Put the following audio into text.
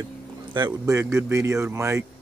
That would be a good video to make.